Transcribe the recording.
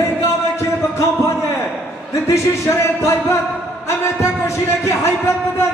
Pêngavekê bi kampanyayê li dijî şerên taybet em ê tekoşînekî heybet bidin.